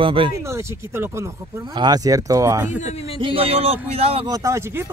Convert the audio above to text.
Y no de chiquito lo conozco, pues, hermano. Ah, cierto, va. Y no, yo lo cuidaba cuando estaba chiquito.